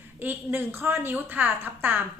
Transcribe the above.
อีกหนึ่งข้อนิ้วทาทับตาม